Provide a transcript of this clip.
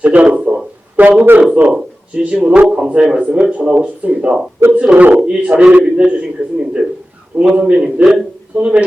제자로서 또한 후배로서 진심으로 감사의 말씀을 전하고 싶습니다. 끝으로 이 자리를 빛내주신 교수님들, 동문 선배님들, 선후배님.